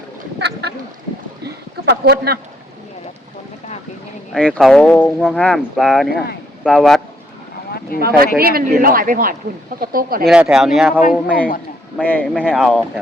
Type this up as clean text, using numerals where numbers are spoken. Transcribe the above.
ก็ปรากฏเนาะ ไอ้เขาห่วงห้ามปลาเนี้ยปลาวัด ไม่มีใครเคย นี่มัน กินหรอก ลอยไปหอดพุ่นเขาก็ตกก็ นี่แหละแถวเนี้ยเขาไม่ให้เอาแถว